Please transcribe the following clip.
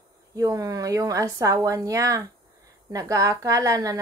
Yung asawa niya, nag-aakala na.